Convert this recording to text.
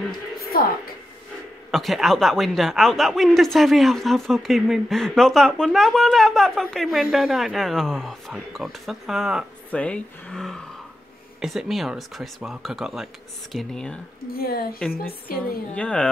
Fuck. Okay, out that window. Out that window, Terry. Out that fucking window. Not that one. That one. Out that fucking window right now. Oh, thank God for that. See? Is it me or has Chris Walker got, like, skinnier? Yeah, he's got skinnier. Yeah.